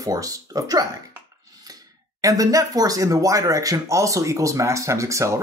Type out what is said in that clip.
Force of drag. And the net force in the y direction also equals mass times acceleration.